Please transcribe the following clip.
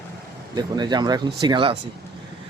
দেখুন, এই যে আমরা এখন সিগন্যালে আছি।